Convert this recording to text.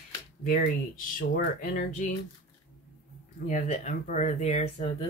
Very sure energy. You have the Emperor there. So this